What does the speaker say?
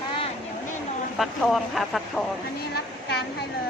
เหนียวแน่นอน ฟักทองค่ะ ฟักทอง อันนี้รับประกันให้เล